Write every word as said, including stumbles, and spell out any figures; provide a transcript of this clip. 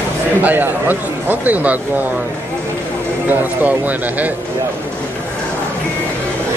I, uh, I'm, I'm thinking about going, going to start wearing a hat.